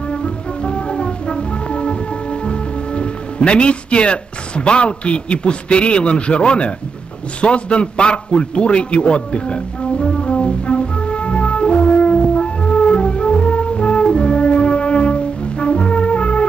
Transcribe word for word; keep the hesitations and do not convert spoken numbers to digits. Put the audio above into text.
На месте свалки и пустырей Ланжерона создан парк культуры и отдыха.